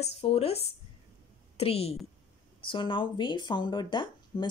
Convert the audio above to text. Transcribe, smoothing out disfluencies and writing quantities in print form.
4 is 3. So now we found out the